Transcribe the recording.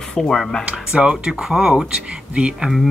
Form. So to quote the